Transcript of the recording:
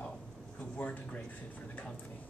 Who weren't a great fit for the company.